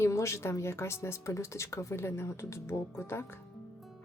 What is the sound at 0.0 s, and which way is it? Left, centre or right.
Speech, left.